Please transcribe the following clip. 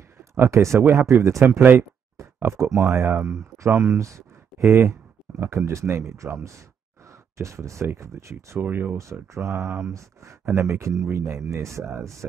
Okay, so we're happy with the template. I've got my drums here. I can just name it drums just for the sake of the tutorial. So drums, and then we can rename this as